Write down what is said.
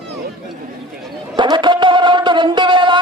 11వ round 2000.